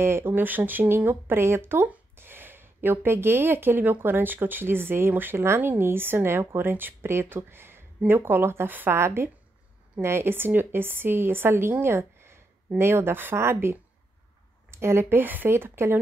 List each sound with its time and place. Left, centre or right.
0.0 s speech: right